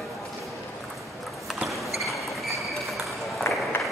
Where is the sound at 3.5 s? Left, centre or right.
Left.